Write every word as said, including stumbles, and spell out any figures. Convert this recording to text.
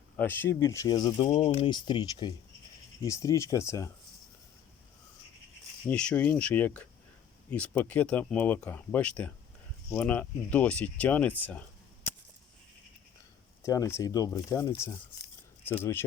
А ще більше я задоволений стрічкою. І стрічка ця ніщо інше, як із пакета молока. Бачите, вона досі тянеться. Тянеться і добре тянеться. Це звичайно.